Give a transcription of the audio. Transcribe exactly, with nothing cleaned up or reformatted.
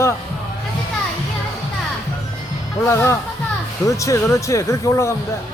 할 수 있다. 이게 할 수 있다. 올라가. 그렇지, 그렇지. 그렇게 올라가면 돼.